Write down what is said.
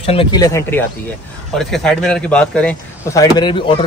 में keyless entry आती है। और इसके साइड मिरर की बात करें तो साइड मिरर भी ऑटो।